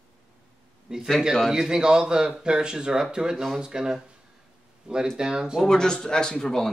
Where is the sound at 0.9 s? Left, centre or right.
Right.